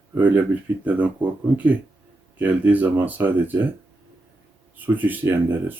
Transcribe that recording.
Öyle bir fitneden korkun ki geldiği zaman sadece suç işleyenleri,